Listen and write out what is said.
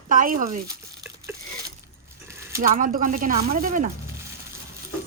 তাই হবে যে আমার দোকান থেকে না আমারে দেবে না।